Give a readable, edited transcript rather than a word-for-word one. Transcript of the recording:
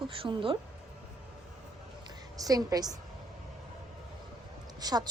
খুব সুন্দর, same price. 700।